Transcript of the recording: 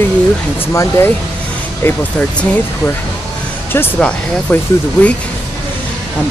You. It's Monday, April 13th. We're just about halfway through the week. I'm